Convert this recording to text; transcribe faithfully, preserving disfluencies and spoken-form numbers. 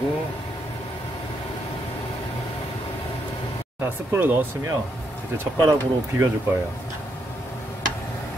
자, 스프를 넣었으면 이제 젓가락으로 비벼줄 거예요.